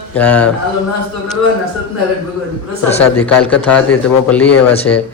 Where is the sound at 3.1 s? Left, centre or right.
Centre.